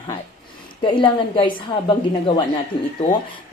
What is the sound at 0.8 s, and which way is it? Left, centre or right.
Speech, left.